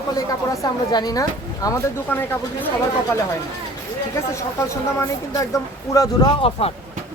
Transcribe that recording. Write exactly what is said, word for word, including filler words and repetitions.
কপালে কাপড় আছে আমরা জানি না, আমাদের দোকানের কাপড় কিন্তু সবার কপালে হয় না, ঠিক আছে? সকাল সন্ধ্যা মানে কিন্তু একদম উড়াধুরা অফার।